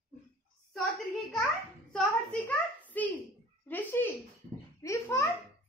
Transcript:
स दीर्घिकार स हर्षिकार सी, ऋषि। री फॉर।